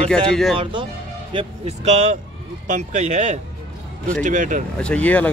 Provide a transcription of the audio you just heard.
क्या चीज़ है? मार दो, ये इसका पंप का ही है डिस्ट्रीब्यूटर। अच्छा, ये अलग।